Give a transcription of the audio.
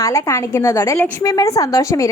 മാല കാണിക്കുന്നതോടെ ലക്ഷ്മിയമ്മയുടെ സന്തോഷം.